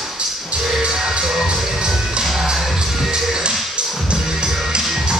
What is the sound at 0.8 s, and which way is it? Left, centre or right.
Music, right.